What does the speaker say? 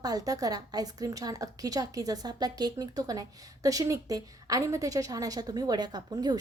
पालता करा. आईस्क्रीम छान अख्खीच्या अख्खी जसा आपला केक निघतो का नाही तशी निघते आणि मग त्याच्या छान अशा तुम्ही वड्या कापून घेऊ.